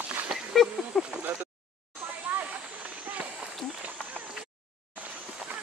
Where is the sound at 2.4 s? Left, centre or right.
Right.